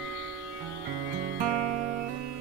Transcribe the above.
(no speech)